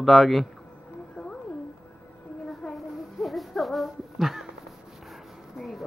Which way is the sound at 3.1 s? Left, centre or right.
Centre.